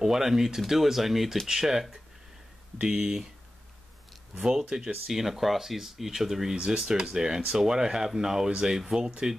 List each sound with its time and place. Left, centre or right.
0.0 s speech: centre
4.4 s speech: centre
6.5 s speech: right